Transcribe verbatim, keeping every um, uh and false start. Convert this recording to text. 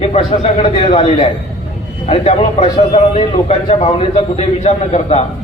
हे प्रशासनाकडे देण्यात आलेले आहेत आणि त्यामुळे प्रशासनाने लोकांच्या भावनेचा कुठे विचार न करता.